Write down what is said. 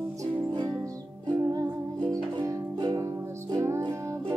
To surprise, I was gonna.